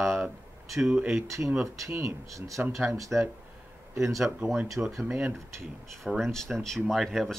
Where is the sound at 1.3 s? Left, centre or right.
Right.